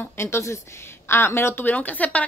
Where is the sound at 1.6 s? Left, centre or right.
Left.